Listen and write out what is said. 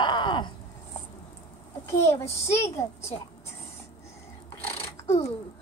Okay, my sugar checks. Ooh.